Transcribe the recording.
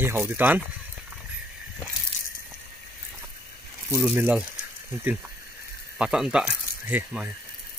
Hi hau di tan. Pu Lunminlal tin. Pata anta he mai.